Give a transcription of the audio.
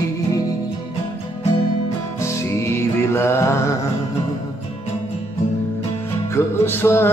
Sivila. Ko.